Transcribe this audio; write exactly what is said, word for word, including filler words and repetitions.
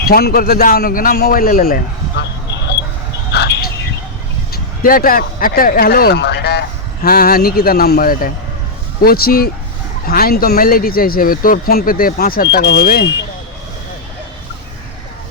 Phone করতে যাওয়ানো কিনা মোবাইলে লেলে তুই একটা একটা হ্যালো, হ্যাঁ হ্যাঁ, নিকিতা নাম্বার এটা। কচি ফাইন তো মেলে দিচ্ছে হিসেবে তোর ফোন পেতে পাঁচ হাজার টাকা হবে।